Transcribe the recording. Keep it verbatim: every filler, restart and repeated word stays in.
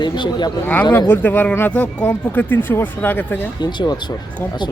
এই বিষয়ে কি আপনি কিছু জানেন? আমরা বলতে পারবো না তো, কমপক্ষে তিনশো বছর আগে থেকে। তিনশো বছর। কমপক্ষে।